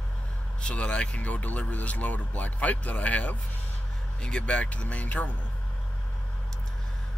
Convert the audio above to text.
so that I can go deliver this load of black pipe that I have and get back to the main terminal.